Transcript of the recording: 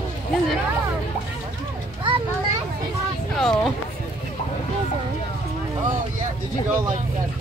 Oh. Oh yeah, did you go like that?